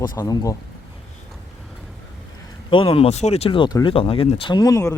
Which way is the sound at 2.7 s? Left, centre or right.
Left.